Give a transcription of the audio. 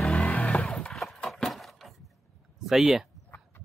सही है।